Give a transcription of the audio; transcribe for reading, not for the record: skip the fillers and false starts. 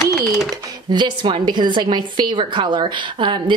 Keep this one because it's like my favorite color. This